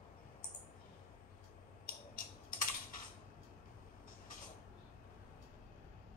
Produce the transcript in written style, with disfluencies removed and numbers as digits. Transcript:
(no speech)